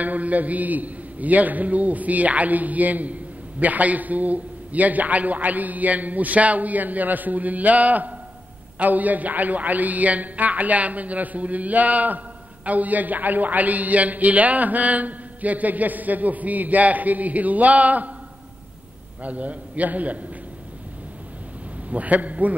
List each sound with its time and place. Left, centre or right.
0.0 s a man's voice: right
19.2 s a man's voice: right
21.9 s a man's voice: right